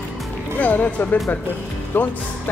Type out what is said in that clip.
Yeah, that's a bit better. Don't